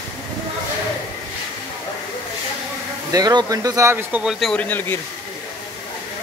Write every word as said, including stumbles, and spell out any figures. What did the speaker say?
देख रहे हो पिंटू साहब, इसको बोलते हैं ओरिजिनल गिर।